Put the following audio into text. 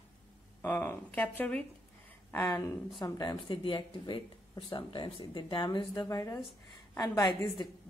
capture it, and sometimes they deactivate, or sometimes they damage the virus, and by this they